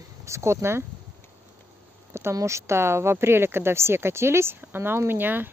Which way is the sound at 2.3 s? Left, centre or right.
Right.